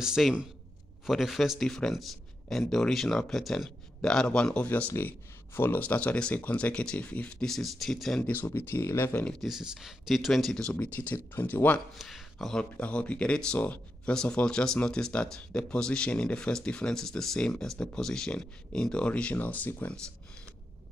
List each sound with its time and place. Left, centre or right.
0.0 s speech: centre
4.9 s speech: left
7.4 s speech: centre
8.2 s speech: left
9.2 s speech: centre
9.5 s speech: centre; by 11.8 s left
12.0 s speech: centre
12.7 s speech: centre